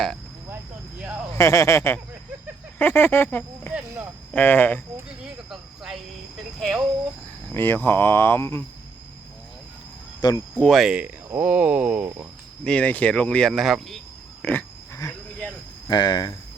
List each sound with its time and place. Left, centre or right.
1.4 s speech: left
2.7 s speech: left
5.0 s cricket: centre
7.5 s speech: left
10.2 s speech: left
10.7 s speech: centre
11.3 s speech: right
12.6 s speech: centre
13.5 s speech: centre
14.4 s pig: left
15.9 s speech: left